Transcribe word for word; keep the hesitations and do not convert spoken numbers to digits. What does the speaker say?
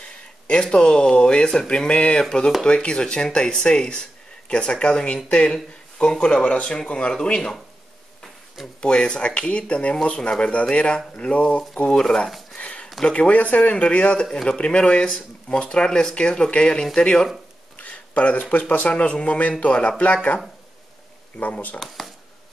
Esto es el primer producto X ochenta y seis que ha sacado en Intel con colaboración con Arduino. Pues aquí tenemos una verdadera locura. Lo que voy a hacer en realidad, lo primero es mostrarles qué es lo que hay al interior, para después pasarnos un momento a la placa. Vamos a